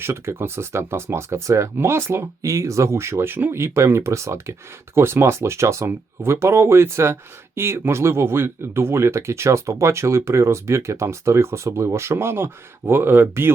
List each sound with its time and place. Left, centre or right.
0.0 s speech: right